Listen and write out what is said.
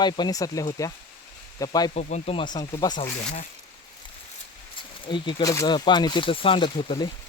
पायपा निसटल्या होत्या, त्या पायपा पण तुम्हाला सांगतो बसावल्या. हा, एकीकडं पाणी तिथं सांडत होतं लय.